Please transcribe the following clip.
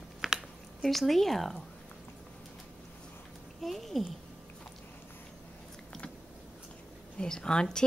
There's Leo. Hey. There's Auntie.